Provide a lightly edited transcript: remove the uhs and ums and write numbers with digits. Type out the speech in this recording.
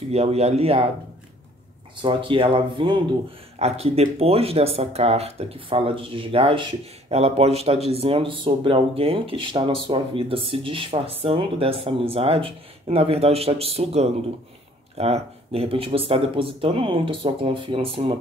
Fiel e aliado. Só que ela vindo aqui depois dessa carta que fala de desgaste, ela pode estar dizendo sobre alguém que está na sua vida se disfarçando dessa amizade e na verdade está te sugando, tá? De repente você está depositando muito a sua confiança em uma